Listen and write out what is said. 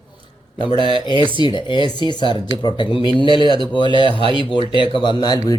നമ്മുടെ AC surge protect, മിന്നൽ അതുപോലെ ഹൈ വോൾട്ടേജ് ഒക്കെ വന്നാൽ.